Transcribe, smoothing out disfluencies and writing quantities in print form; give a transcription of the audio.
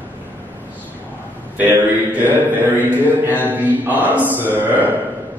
Very good, very good. And the answer